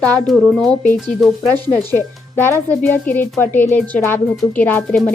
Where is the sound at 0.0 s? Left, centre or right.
Centre.